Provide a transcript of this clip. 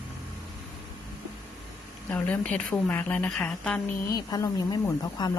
เราเริ่ม test full mark แล้วนะคะ ตอนนี้พัดลมยังไม่หมุนเพราะความ